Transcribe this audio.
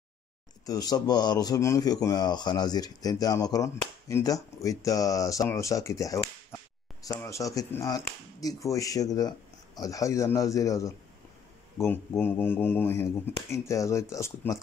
تصب الرسول منو فيكم يا خنازير؟ انت يا ماكرون، انت وانت سامعه ساكت يا حيوان، سامعه ساكت. ديك في وشك ده الحاجة الناس دي يا زول. قوم قوم قوم قوم قوم هنا قوم. انت يا زول اسكت ما.